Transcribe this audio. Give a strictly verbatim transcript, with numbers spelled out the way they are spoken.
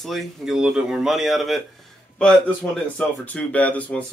You can get a little bit more money out of it. But this one didn't sell for too bad. This one